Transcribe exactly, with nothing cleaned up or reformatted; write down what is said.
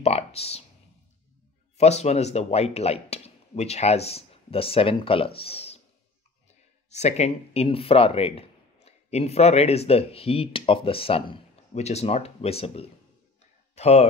Parts. First one is the white light, which has the seven colors. Second, infrared. Infrared is the heat of the sun, which is not visible. Third,